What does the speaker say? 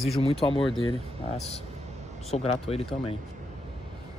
Exijo muito amor dele, mas sou grato a ele também.